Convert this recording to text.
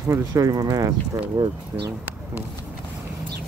Just wanted to show you my mask, how it works, you know. So.